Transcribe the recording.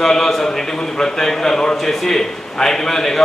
అతని ఇంటి గురించి ప్రత్యేకంగా నోట్ చేసి ఆ ఇంటి మీద నిఘా.